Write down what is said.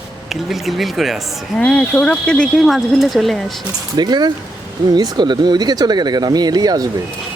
কিলবিল কিলবিল করে আসছে। হ্যাঁ, সৌরভকে দেখেই মাছগুলো চলে আসে। দেখলে না, তুমি মিস করলে, তুমি ওইদিকে চলে গেলে কেন? আমি এলেই আসবে।